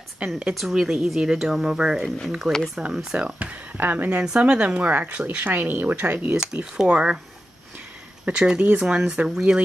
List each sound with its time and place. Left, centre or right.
0.2 s speech: centre
3.3 s speech: right
4.2 s speech: centre
5.4 s speech: right
6.3 s speech: centre
8.3 s speech: centre